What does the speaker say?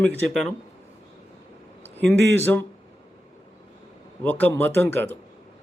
మీకు చెప్పాను, హిందూయిజం ఒక మతం కాదు.